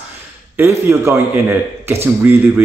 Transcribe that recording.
If you're going in it getting really, really